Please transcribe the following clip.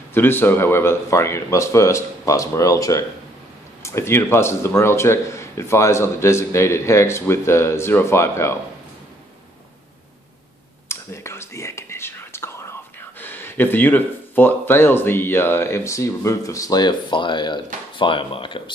To do so, however, the firing unit must first pass a morale check. If the unit passes the morale check, it fires on the designated hex with 0 firepower. There goes the air conditioner, it's gone off now. If the unit fails the MC, remove the Slayer fire marker.